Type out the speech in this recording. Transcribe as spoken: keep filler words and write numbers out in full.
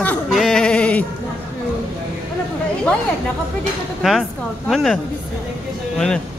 Yay! Bayad na ka, pwede ka to Ha? Discount. Mana? Mana?